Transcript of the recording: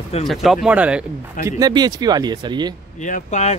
अच्छा, top model है। कितने BHP वाली है सर ये? ये आपका?